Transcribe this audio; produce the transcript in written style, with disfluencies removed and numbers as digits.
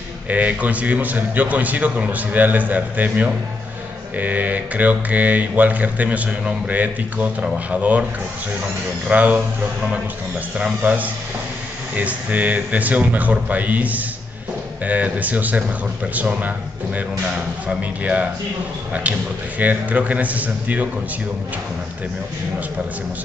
Yo coincido con los ideales de Artemio. Creo que igual que Artemio soy un hombre ético, trabajador, creo que soy un hombre honrado, creo que no me gustan las trampas. Deseo un mejor país, deseo ser mejor persona, tener una familia a quien proteger. Creo que en ese sentido coincido mucho con Artemio y nos parecemos.